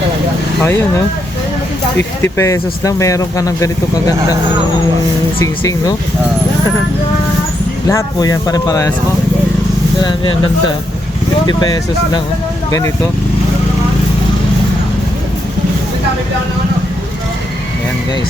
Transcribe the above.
Ayun, no? 50 pesos lang, meron ka ng ganito kagandang singsing, no? Lahat po yan, pare-parehas po. Grabe, ang ganda. 50 pesos lang, oh. Ganito. Ayan guys.